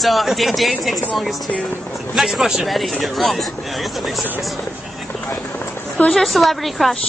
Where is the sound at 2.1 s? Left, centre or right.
Centre.